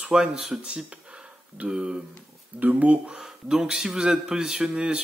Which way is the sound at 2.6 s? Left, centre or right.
Right.